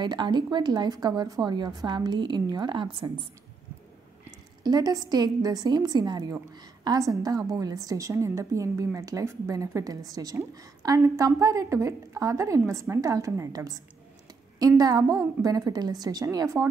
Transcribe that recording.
Adequate life cover for your family in your absence. Let us take the same scenario as in the above illustration in the PNB MetLife benefit illustration and compare it with other investment alternatives. In the above benefit illustration, a